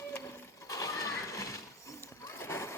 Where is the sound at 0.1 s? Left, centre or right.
Left.